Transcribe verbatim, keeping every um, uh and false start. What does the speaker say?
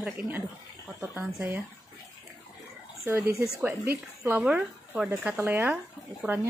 Ini aduh, kotor tangan saya. So this is quite big flower for the Cattleya. Ukurannya.